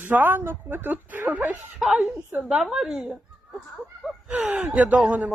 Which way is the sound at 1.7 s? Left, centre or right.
Centre.